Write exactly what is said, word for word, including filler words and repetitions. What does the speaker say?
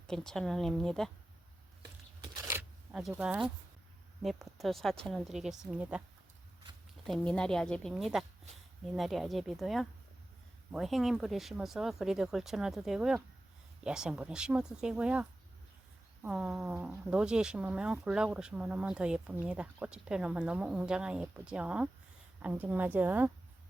괜찮은 애입니다. 아주가 네 포트 사천 원 드리겠습니다. 그다음 미나리 아제비입니다. 미나리 아제비도요. 뭐 행인불에 심어서 그리도 걸쳐놔도 되고요. 야생불에 심어도 되고요. 어, 노지에 심으면 군락으로 심어놓으면 더 예쁩니다. 꽃이 펴놓으면 너무 웅장하게 예쁘죠. 앙증맞은.